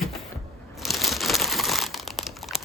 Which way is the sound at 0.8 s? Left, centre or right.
Centre.